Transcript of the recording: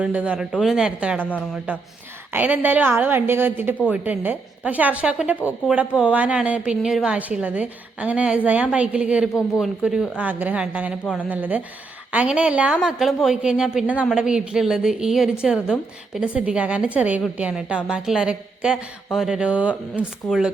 ഉണ്ടെന്ന് പറഞ്ഞിട്ട് ഒരു നേരത്തെ കിടന്നുറങ്ങും കേട്ടോ. അതിനെന്തായാലും ആൾ വണ്ടിയൊക്കെ എത്തിയിട്ട് പോയിട്ടുണ്ട്. പക്ഷെ അർഷാക്കുന്റെ കൂടെ പോവാനാണ് പിന്നെ ഒരു വാശിയുള്ളത്. അങ്ങനെ ഞാൻ ബൈക്കിൽ കയറി പോകുമ്പോൾ എനിക്കൊരു ആഗ്രഹമാണ് കേട്ടോ അങ്ങനെ പോകണം എന്നുള്ളത്. അങ്ങനെ എല്ലാ മക്കളും പോയി കഴിഞ്ഞാൽ പിന്നെ നമ്മുടെ വീട്ടിലുള്ളത് ഈ ഒരു ചെറുതും പിന്നെ സിദ്ദിഖാക്കാന്റെ ചെറിയ കുട്ടിയാണ് കേട്ടോ. ബാക്കിയുള്ളവരൊക്കെ ഓരോരോ സ്കൂളിൽ.